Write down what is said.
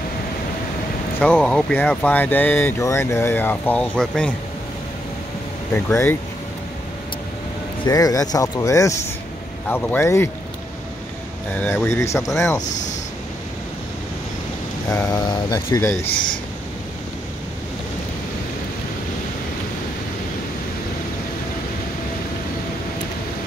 So I hope you have a fine day enjoying the falls with me. Been great. So that's off the list, out of the way, and we can do something else next few days.